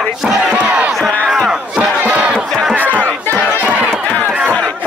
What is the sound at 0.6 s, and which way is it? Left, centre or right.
Crowd, right.